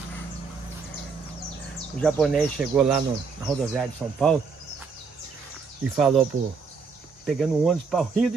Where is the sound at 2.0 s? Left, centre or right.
Centre.